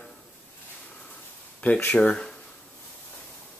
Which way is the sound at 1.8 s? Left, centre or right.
Left.